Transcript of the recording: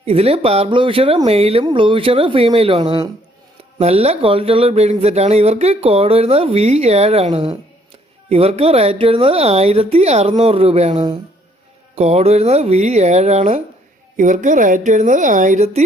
ഇതിൽ പാർ blue Fisher മെയിലും blue Fisher ഫീമെയിലുമാണ്. നല്ല ക്വാളിറ്റിയുള്ള ബ്രീഡിംഗ് സെറ്റാണ്. ഇവർക്ക് കോഡ് വരുന്നത് V7 ആണ്. ഇവർക്ക് റേറ്റ് വരുന്നത് 1600 രൂപയാണ്. കോഡ് വരുന്നത് V7 ആണ്. ഇവർക്ക് റേറ്റ് വരുന്നത് ആയിരത്തി